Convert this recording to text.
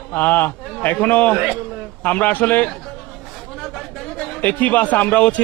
এখনো আমরা আসলে একই বাস আমরাও।